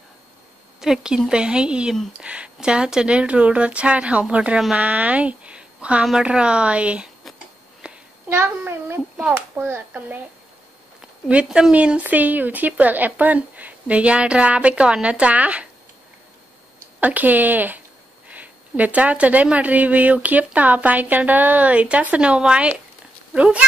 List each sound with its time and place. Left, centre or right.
0.7 s a woman's voice: centre
7.8 s a sound: centre
8.4 s a child's voice: right
11.4 s a woman's voice: centre
11.7 s speech: right
17.0 s speech: right